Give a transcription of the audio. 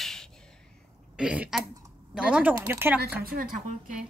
아, 너 먼저 공격해라. 나 잠시만 자고 올게.